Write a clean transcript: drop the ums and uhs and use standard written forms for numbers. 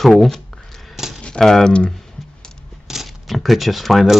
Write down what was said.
all. I could just find a